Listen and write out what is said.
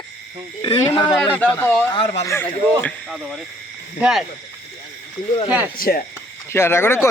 এই মাল এটা দাও তো। আর ভালো। শেষ। এখন।